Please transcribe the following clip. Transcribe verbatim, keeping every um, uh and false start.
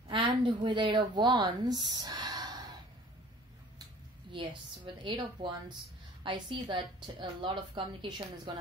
And with Eight of Wands, yes, with Eight of Wands, I see that a lot of communication is gonna